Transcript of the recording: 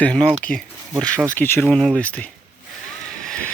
Сигналки варшавський червонолистий.